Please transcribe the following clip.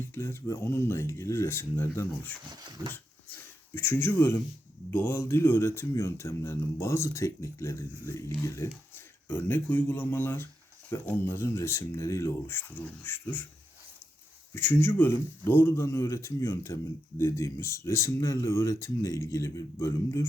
Ve onunla ilgili resimlerden oluşmaktadır. Üçüncü bölüm doğal dil öğretim yöntemlerinin bazı teknikleriyle ilgili örnek uygulamalar ve onların resimleriyle oluşturulmuştur. Üçüncü bölüm doğrudan öğretim yöntemi dediğimiz resimlerle öğretimle ilgili bir bölümdür.